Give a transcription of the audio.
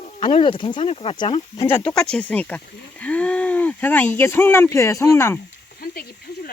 안 올려도 괜찮을 것 같지 않아? 반찬 똑같이 했으니까. 아, 세상 이게 성남표예요, 성남. 한떼기 펴줄라.